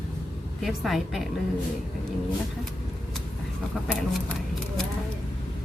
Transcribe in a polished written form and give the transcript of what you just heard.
เทปใสแปะเลยอย่างนี้นะคะ แล้วก็แปะลงไปนะคะ